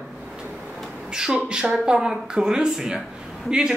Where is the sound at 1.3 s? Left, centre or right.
Right.